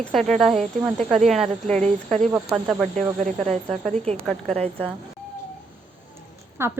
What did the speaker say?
Excited आहे. ती म्हणते, कधी येणार आहेत लेडीज, कधी पप्पांचा बड्डे वगैरे करायचा, कधी केक कट करायचा.